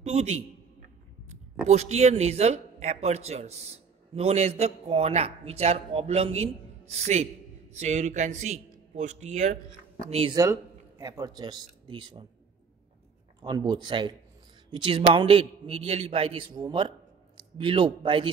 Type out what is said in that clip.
To the posterior nasal apertures known as the choana, which are oblong in shape. So here you can see posterior nasal apertures, this one on both sides, which is bounded medially by this vomer, below by the